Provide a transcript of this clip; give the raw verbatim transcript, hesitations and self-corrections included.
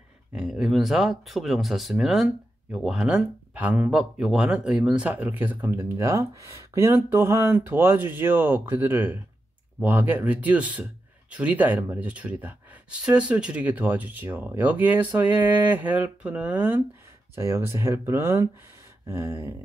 예, 의문사 to 부정사 쓰면은 요구하는 방법, 요구하는 의문사 이렇게 해석하면 됩니다. 그녀는 또한 도와주지요. 그들을 뭐하게? reduce, 줄이다 이런 말이죠. 줄이다. 스트레스를 줄이게 도와주지요. 여기에서의 help는, 자, 여기서 help는 에,